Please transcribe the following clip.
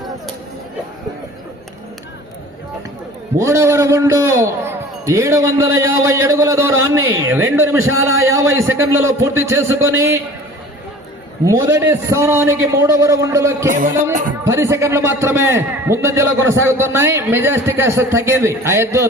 మూడవ రౌండ్ 750 అడుగుల దూరాన్ని 2 నిమిషాల 50 సెకండ్లలో పూర్తి చేసుకుని మొదటి స్థానానికి మూడవ రౌండ్లో కేవలం 10 సెకండ్లు మాత్రమే ముందంజలో కొనసాగుతున్నాయి. మెజాస్టిక్ కాస్త తగ్గింది. ఆ ఎద్దు.